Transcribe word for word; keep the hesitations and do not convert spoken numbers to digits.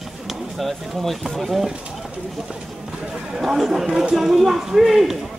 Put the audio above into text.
Ça va s'effondrer physiquement.